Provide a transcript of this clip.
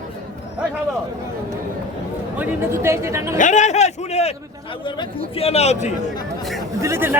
শুনে খুব না হচ্ছি। দিলে।